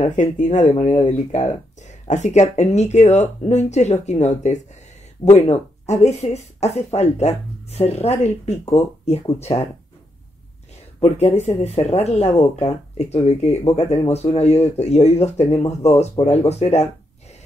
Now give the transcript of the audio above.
Argentina de manera delicada. Así que en mí quedó, no hinches los quinotes. Bueno, a veces hace falta cerrar el pico y escuchar. Porque a veces de cerrar la boca, esto de que boca tenemos una y oídos tenemos dos, por algo será.